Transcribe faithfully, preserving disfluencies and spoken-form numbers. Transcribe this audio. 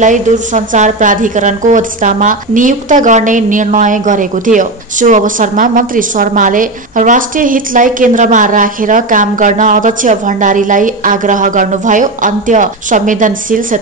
दूरसञ्चार प्राधिकरणको अध्यक्षतामा नियुक्त गर्ने निर्णय गरेको थियो। सो अवसरमा मन्त्री शर्माले राष्ट्रिय हितलाई केन्द्रमा राखेर काम गर्न अध्यक्ष भण्डारीलाई आग्रह गर्नुभयो। अन्त्य संवेदनशील।